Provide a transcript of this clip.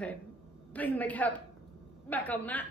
Okay, putting the cap back on that.